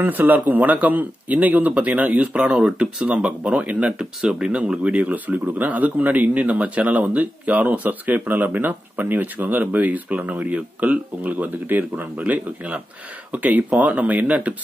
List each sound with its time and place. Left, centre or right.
0.0 s speech: right